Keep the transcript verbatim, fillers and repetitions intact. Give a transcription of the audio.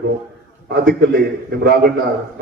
ಆ ದಿಕ್ಕಲ್ಲಿ ನಿಮ್ ರಾಘಣ್ಣ.